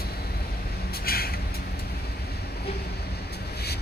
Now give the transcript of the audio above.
(no speech)